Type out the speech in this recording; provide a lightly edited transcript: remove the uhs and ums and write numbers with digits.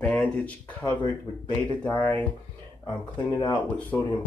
Bandage covered with betadine, clean it out with sodium.